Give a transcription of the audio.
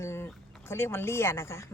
เขาเรียกมันเลี่ยนะคะ